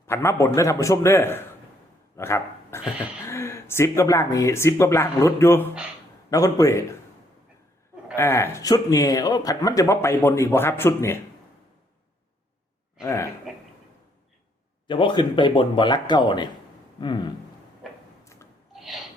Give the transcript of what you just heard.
ผันมาบนเด้อท่านผู้ชมเด้อนะครับ 10กับล่างนี่10กับล่างหลุดอยู่นะคุณปุ้ย ชุดนี้โอ้ผัดมันจะบ่ไปบนอีกบ่ครับ ชุดนี้ จะบ่ขึ้นไปบนบ่ลักเก้าเนี่ย